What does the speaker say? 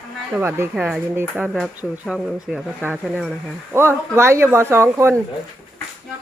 สวัสดีค่ะ ยินดีต้อนรับสู่ช่องลุงเสือภาษา Channel นะคะ โอ้ไหวอยู่บ่สองคน